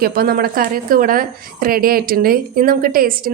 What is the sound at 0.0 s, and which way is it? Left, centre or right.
A woman's voice, right.